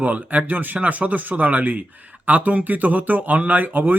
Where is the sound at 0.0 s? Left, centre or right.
Right.